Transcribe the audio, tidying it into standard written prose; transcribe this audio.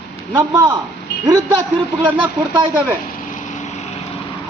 ನಮ್ಮ ವಿರುದ್ಧ ತೀರ್ಪುಗಳನ್ನು ಕೊಡ್ತಾ ಇದ್ದಾವೆ.